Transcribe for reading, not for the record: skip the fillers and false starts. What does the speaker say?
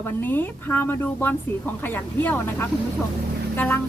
วันนี้พามาดูบอนสีของขยันเที่ยวนะคะ คุณผู้ชมกำลัง